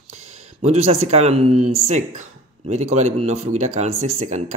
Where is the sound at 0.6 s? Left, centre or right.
Right.